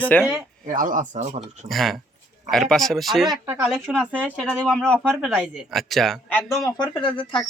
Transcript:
আরো আছে, আরো কালেকশন। হ্যাঁ, আর পাশাপাশি আরো একটা কালেকশন আছে, সেটা দেবো আমরা অফার প্রাইজে। আচ্ছা। একদম অফার প্রাইজে থাকছে।